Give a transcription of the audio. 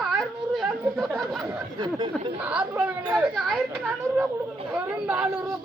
600 700 600 கிடையாது. எனக்கு 1400 ரூபா கொடுக்கணும். வெறும் 400.